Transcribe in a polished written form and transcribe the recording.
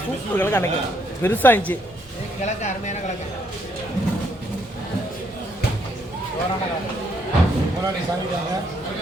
Super கிழக்கு அன்னைக்கு பெருசாக இருந்துச்சு. கிழக்கு அருமையான கிழக்கு. முதலாளி சாமிக்காங்க.